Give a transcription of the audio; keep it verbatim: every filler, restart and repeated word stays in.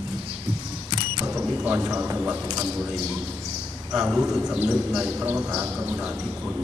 พระสงฆ์นิกรชาวจังหวัดสุพรรณบุรี ต่างรู้สึกสำนึกในพระมหากรุณาธิคุณ